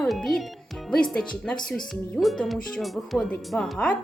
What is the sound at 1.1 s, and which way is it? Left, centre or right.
Speech, centre.